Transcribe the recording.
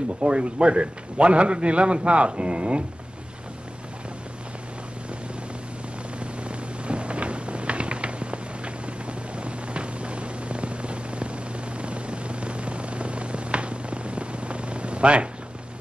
Before he was murdered. 111,000. Mm-hmm. Thanks.